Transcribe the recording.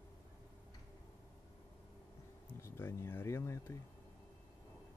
Здание арены этой.